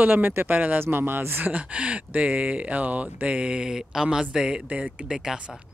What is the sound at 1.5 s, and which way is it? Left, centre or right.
Speech, centre.